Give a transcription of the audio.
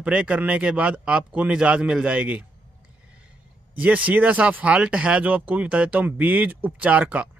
Spray करने के बाद आपको निजात मिल जाएगी। ये सीधा सा फॉल्ट है जो आपको भी बता देता हूँ बीज उपचार का।